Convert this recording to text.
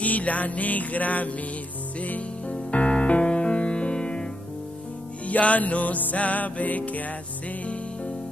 Y la negra Mise ya no sabe qué hacer.